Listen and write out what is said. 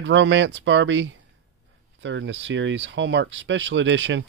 Romance Barbie, third in the series, Hallmark Special Edition.